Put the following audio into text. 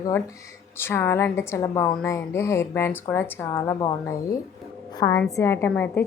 God, చాలా అంటే చాలా బాగున్నాయండి. హెయిర్ బ్యాండ్స్ కూడా చాలా బాగున్నాయి. ఫ్యాన్సీ ఐటమ్ అయితే.